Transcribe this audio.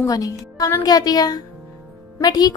नहीं। शाओनन कहती है, मैं ठीक।